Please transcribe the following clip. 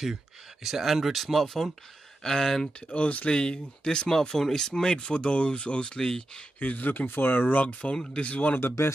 It's an Android smartphone, and obviously this smartphone is made for those obviously who's looking for a rugged phone. This is one of the best.